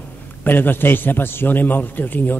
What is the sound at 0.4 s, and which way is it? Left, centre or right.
A man's voice, left.